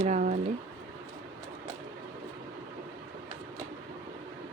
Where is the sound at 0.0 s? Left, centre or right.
Right.